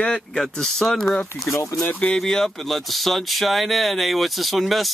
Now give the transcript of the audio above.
Got the sunroof. You can open that baby up and let the sun shine in. Hey, what's this one missing?